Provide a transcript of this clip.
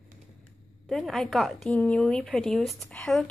Then I got the newly produced Hello